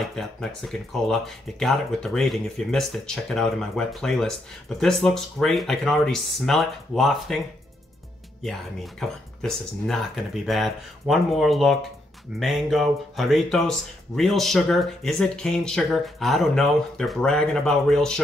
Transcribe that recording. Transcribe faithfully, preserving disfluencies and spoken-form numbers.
That Mexican cola. It got it with the rating. If you missed it, check it out in my wet playlist. But this looks great. I can already smell it wafting. Yeah, I mean, come on. This is not gonna be bad. One more look. Mango, Jarritos, real sugar. Is it cane sugar? I don't know. They're bragging about real sugar.